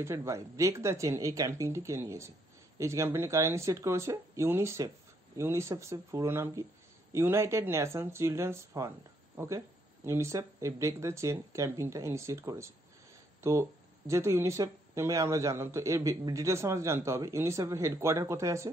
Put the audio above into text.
By Break the Chain এই ক্যাম্পেইনটি কে নিয়েছে? এই ক্যাম্পেইনটি কারা ইনিশিয়েট করেছে? ইউনিসেফ। ইউনিসেফের পুরো নাম কি? United Nation Children's Fund. Okay, UNICEF এই break the chain ক্যাম্পেইনটা initiate করেছে। তো যেহেতু ইউনিসেফ আমরা জানলাম, তো এর ডিটেলস আমাদের জানতে হবে। ইউনিসেফের হেডকোয়ার্টার কোথায় আছে?